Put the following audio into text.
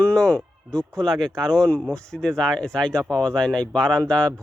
দুঃখ লাগে, কারণ মসজিদে জায়গা পাওয়া যায় নাই, বারান্দা।